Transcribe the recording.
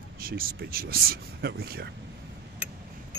She's speechless. There we go.